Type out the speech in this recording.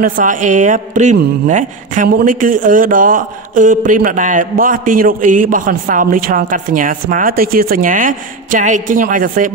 នៅសល់ A prime ណាខាងមុខនេះគឺ E ដក E prime ដដែលបោះទាញរក E បោះកន្សោមនេះឆ្លងកាត់សញ្ញាស្មើទៅជាសញ្ញាចែកជាខ្ញុំអាចសរសេរ។